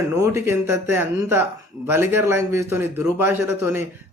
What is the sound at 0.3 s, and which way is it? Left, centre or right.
Speech, centre.